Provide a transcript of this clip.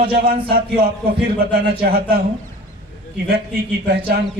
नौजवान साथियों, आपको फिर बताना चाहता हूं कि व्यक्ति की पहचान।